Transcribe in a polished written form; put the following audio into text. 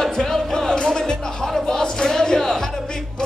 Tell ya. A woman in the heart of Australia had a big.